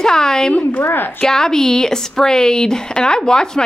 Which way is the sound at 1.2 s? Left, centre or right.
Centre.